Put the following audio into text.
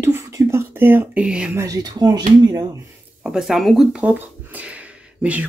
Tout foutu par terre et bah, j'ai tout rangé, mais là, oh bah, c'est un bon goût de propre. Mais je